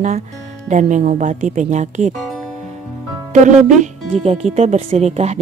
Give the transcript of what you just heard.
Dan mengobati penyakit. Terlebih jika kita bersedekah.